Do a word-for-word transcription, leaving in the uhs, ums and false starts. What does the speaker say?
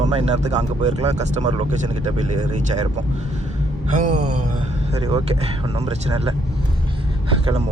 இந்நேரத்துக்கு அங்கே போயிருக்கலாம், கஸ்டமர் லொக்கேஷன் கிட்ட போய் ரீச் ஆகிருப்போம். ஓ சரி, ஓகே, ஒன்றும் பிரச்சனை இல்லை, கிளம்புவோம்.